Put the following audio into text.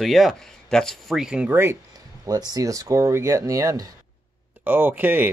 So yeah, that's freaking great. Let's see the score we get in the end. Okay.